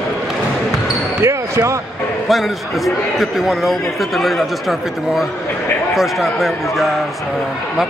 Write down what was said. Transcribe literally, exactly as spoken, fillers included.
Yeah, Sean. Playing in this, this fifty-one and over, fifty late, I just turned fifty-one. First time playing with these guys. Uh, my